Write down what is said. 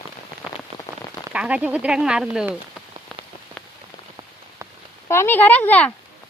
काकाच्या कुत्र्याक मारलं. स्वामी, घरात जा.